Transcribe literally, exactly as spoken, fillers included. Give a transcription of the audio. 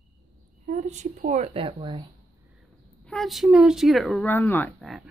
How did she pour it that way? How did she manage to get it run like that?